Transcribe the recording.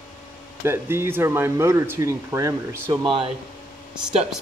that these are my motor tuning parameters. So my steps